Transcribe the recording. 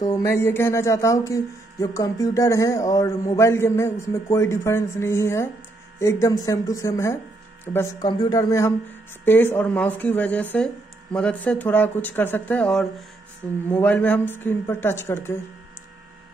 तो मैं ये कहना चाहता हूँ कि जो कंप्यूटर है और मोबाइल गेम है उसमें कोई डिफरेंस नहीं है, एकदम same to same है। बस कंप्यूटर में हम स्पेस और माउस की वजह से मदद से थोड़ा कुछ कर सकते हैं और मोबाइल में हम स्क्रीन पर टच करके।